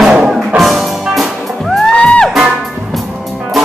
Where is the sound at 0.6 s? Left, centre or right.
Centre.